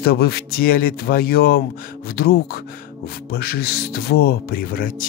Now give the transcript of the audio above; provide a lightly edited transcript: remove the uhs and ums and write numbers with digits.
Чтобы в теле твоем вдруг в божество превратиться.